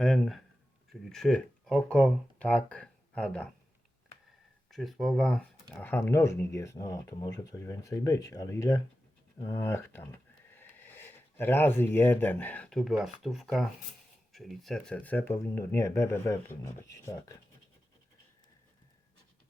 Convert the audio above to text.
N, czyli 3 oko, tak, Ada. Trzy słowa. Aha, mnożnik jest. No to może coś więcej być, ale ile? Ach, tam. Razy 1. Tu była stówka, czyli CCC powinno, nie, BBB powinno być, tak.